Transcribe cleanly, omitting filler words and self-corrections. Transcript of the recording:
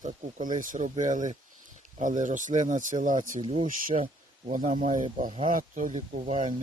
Таку колись робили, але рослина ціла цілюща, вона має багато лікувальних.